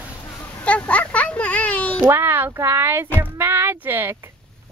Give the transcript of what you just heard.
Wow, guys, you're magic.